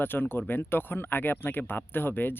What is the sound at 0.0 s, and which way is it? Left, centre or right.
Speech, left.